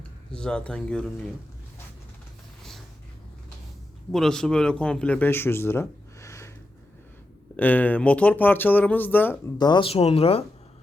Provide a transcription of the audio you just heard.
Zaten görünüyor. Burası böyle komple 500 lira. Motor parçalarımız da daha sonra.